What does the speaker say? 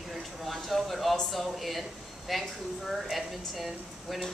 Here in Toronto, but also in Vancouver, Edmonton, Winnipeg.